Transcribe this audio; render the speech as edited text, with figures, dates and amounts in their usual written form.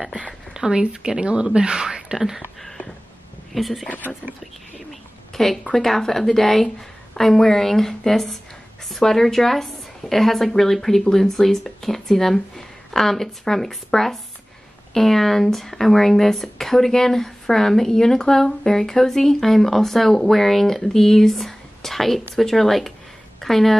Tommy's getting a little bit of work done. I guess his AirPods in so he can't hear me. Okay, quick outfit of the day. I'm wearing this sweater dress. It has like really pretty balloon sleeves, but you can't see them. It's from Express, and I'm wearing this coatigan from Uniqlo, very cozy. I'm also wearing these tights, which are like kind of